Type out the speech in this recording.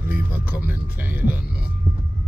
Leave a comment and you don't know.